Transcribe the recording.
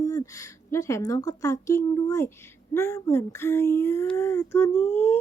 อนๆ และแถมน้องก็ตากลิ้งด้วย หน้าเหมือนใครอ่ะ ตัวนี้